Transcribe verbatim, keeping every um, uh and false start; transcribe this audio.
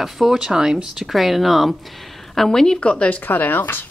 Four times to create an arm. And when you've got those cut out,